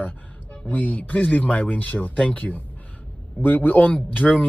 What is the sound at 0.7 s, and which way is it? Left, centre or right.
Speech, left.